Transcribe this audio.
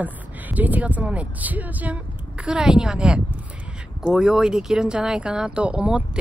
11月のね、中旬くらいにはね、ご用意できるんじゃないかなと思って。